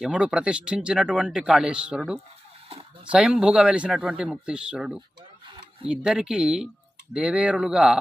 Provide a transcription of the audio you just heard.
యముడు ప్రతిష్ఠించినటువంటి కాళేశ్వరుడు, స్వయంభూగా వెలిసినటువంటి ముక్తీశ్వరుడు, ఇద్దరికీ దేవేరులుగా